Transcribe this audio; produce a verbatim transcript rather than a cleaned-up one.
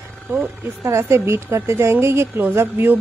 तो इस तरह से बीट करते जाएंगे। ये close up view.